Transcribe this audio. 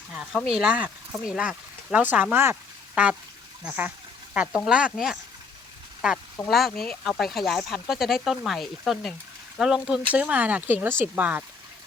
เขามีรากเขามีราก เราสามารถตัดนะคะ ตัดตรงรากเนี้ย ตัดตรงรากนี้เอาไปขยายพันธุ์ก็จะได้ต้นใหม่อีกต้นหนึ่งเราลงทุนซื้อมาน่ะกิ่งละ10 บาท